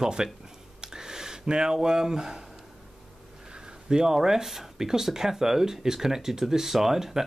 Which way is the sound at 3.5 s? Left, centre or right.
Centre.